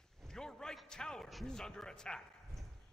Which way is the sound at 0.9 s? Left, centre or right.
Centre.